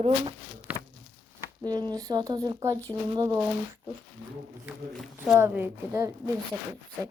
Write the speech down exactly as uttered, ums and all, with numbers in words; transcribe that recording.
Birincisi, Atatürk kaç yılında doğmuştur? Tabii ki de bin sekiz yüz.